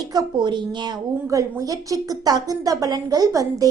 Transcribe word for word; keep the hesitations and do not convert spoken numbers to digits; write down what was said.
போறீங்க. உங்கள் முயற்சிக்கு தகுந்த பலன்கள் வந்து.